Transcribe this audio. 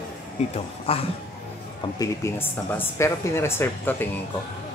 Ito, pang Pilipinas na bus. Pero pinireserve to, tingin ko.